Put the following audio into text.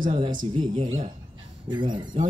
Out of the SUV. Yeah. You're right. No,